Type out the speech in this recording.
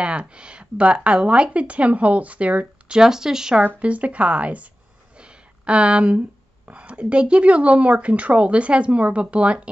That. But I like the Tim Holtz. They're just as sharp as the Kai's. They give you a little more control. This has more of a blunt